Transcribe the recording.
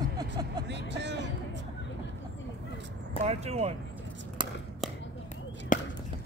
22. 5-2-1.